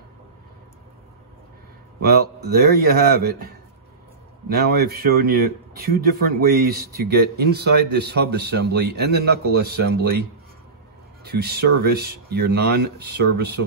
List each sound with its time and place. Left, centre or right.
2.0 s speech: right
4.6 s speech: right
11.2 s speech: right